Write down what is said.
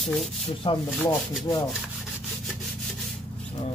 to sand the block as well. So.